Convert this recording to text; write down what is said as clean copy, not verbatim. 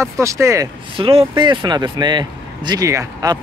としてスローペースなですね時期があっ